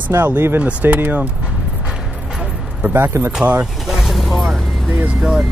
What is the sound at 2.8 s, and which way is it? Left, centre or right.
Speech, right.